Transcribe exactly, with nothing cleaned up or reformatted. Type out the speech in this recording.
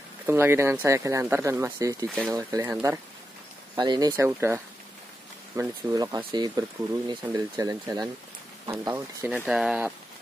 Ketemu lagi dengan saya Galih Hunter dan masih di channel Galih Hunter. Kali ini saya udah menuju lokasi berburu ini sambil jalan-jalan pantau. Di sini ada.